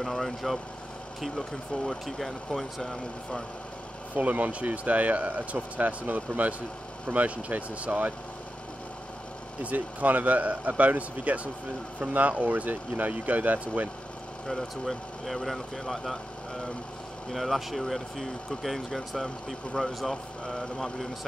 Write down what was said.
Our own job, keep looking forward, keep getting the points, and we'll be fine. Fulham on Tuesday, a tough test, another promotion chasing side. Is it kind of a bonus if you get something from that, or is it, you know, you go there to win? Go there to win. Yeah, we don't look at it like that. You know, last year we had a few good games against them. People wrote us off. They might be doing the same.